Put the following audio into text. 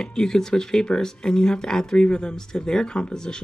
You could switch papers and you have to add 3 rhythms to their composition.